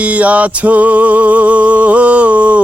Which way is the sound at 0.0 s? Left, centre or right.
Right.